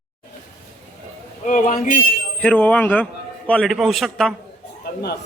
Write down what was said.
वांगी. हिरवं वांग, क्वालिटी पाहू शकता. 50.